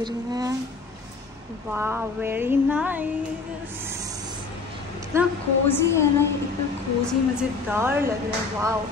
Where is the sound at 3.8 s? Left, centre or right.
Centre.